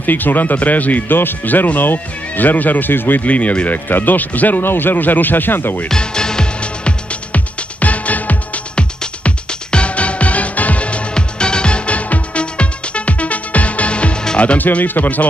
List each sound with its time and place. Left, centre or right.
0.0 s speech: left
3.3 s speech: left
5.9 s music: centre; by 8.8 s left
9.0 s music: centre
14.6 s speech: left